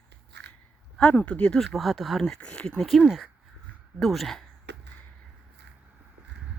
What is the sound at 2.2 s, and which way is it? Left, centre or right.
Speech, centre.